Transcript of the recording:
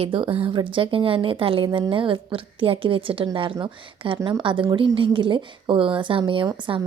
ഫ്രിഡ്ജൊക്കെ ഞാൻ തലേന്ന് തന്നെ വൃത്തിയാക്കി വെച്ചിട്ടുണ്ടായിരുന്നു. കാരണം അതും കൂടി ഉണ്ടെങ്കിൽ സമയം.